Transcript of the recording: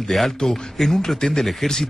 De Alto en un retén del ejército.